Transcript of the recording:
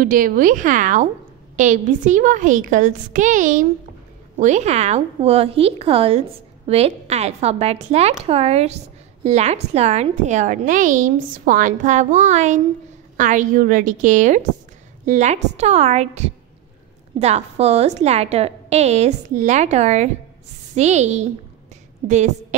Today we have ABC Vehicles game. We have vehicles with alphabet letters. Let's learn their names one by one. Are you ready, kids? Let's start. The first letter is letter C. This